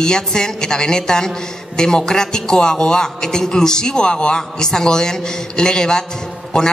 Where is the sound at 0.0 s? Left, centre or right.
Centre.